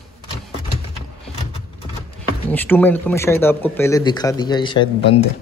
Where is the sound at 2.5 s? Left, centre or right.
Centre.